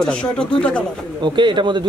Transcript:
এটা দুইটা কালার। ওকে, এটার মধ্যে।